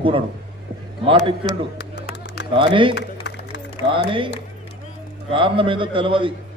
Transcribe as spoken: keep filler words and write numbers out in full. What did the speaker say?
ఒప్పుకున్నాడు, మాట ఇచ్చిండు. కానీ కానీ కారణం ఏదో తెలియదు.